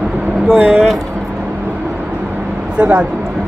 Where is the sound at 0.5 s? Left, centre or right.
Right.